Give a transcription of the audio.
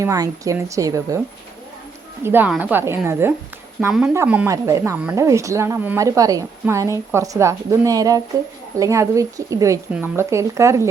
വാങ്ങിക്കുകയാണ് ചെയ്തത്. ഇതാണ് പറയുന്നത് നമ്മുടെ അമ്മമാർ, അതായത് നമ്മുടെ വീട്ടിലാണ് അമ്മമാർ പറയും, മകനെ കുറച്ചതാ ഇത് നേരാക്ക്, അല്ലെങ്കിൽ അത് വയ്ക്ക് ഇത് വയ്ക്ക്. നമ്മൾ കേൾക്കാറില്ല.